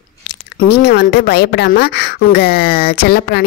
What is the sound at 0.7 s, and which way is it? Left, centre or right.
A woman's voice, left.